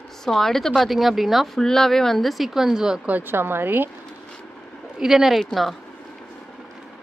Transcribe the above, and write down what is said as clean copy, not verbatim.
So அடுத்து பார்த்தீங்க அப்படின்னா ஃபுல்லாகவே வந்து சீக்வன்ஸ் ஒர்க் வச்ச மாதிரி. இது என்ன ரேட்னா?